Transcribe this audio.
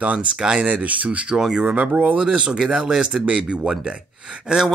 Done. Skynet is too strong. You remember all of this? Okay, that lasted maybe one day. And then